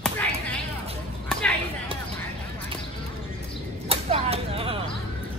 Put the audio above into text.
Đây nè. Đây nè. Đây nè.